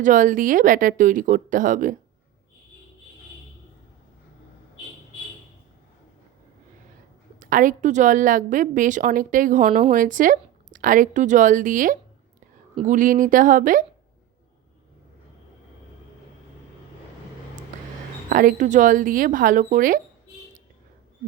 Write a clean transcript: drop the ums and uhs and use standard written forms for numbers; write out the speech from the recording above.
জল দিয়ে ব্যাটার তৈরি করতে হবে। আর একটু জল লাগবে, বেশ অনেকটাই ঘন হয়েছে। আর একটু জল দিয়ে গুলিয়ে নিতে হবে। আর একটু জল দিয়ে ভালো করে।